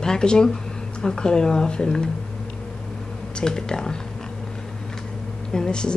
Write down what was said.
Packaging, I'll cut it off and tape it down. And this is